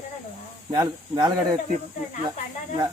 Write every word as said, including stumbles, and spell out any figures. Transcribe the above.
ಮ್ಯಾಲ್ ಮ್ಯಾಲ್ಗಡೆ ಎತ್ತಿ.